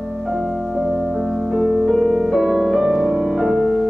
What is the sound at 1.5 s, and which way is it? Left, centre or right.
Music, centre.